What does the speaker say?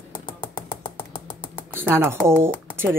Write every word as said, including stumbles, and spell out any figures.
It's not a whole to the